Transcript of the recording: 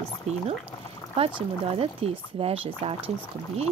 Gustinu, pa ćemo dodati sveže začinsko bilje.